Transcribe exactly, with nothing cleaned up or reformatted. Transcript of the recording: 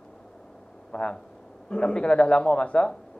Faham? Tapi kalau dah lama masa,